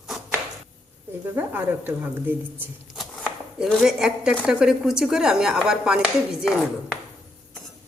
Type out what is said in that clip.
এইভাবে আরও একটা ভাগ দিয়ে দিচ্ছি। এভাবে একটা একটা করে কুচি করে আমি আবার পানিতে ভিজিয়ে নেব।